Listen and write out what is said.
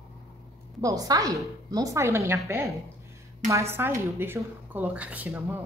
Bom, saiu. Não saiu na minha pele, mas saiu. Deixa eu colocar aqui na mão.